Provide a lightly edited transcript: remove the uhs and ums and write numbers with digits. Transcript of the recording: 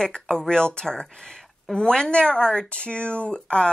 Pick a realtor. When there are two